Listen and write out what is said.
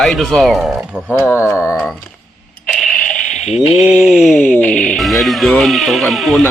ดโนเสาร์ฮ่าฮ่า โอ้ ไงดูเดินสองสามตัวหนัก